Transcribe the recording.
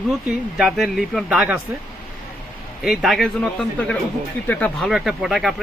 কি যাদের লিপন দাগ আছে, এই দাগের জন্য অত্যন্ত উপকৃত একটা ভালো একটা প্রোডাক্ট। আপনারা।